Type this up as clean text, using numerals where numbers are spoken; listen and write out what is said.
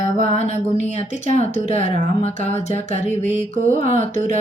వాన గుని అతి చాతుర రామ కాజ కరివేకో ఆతుర.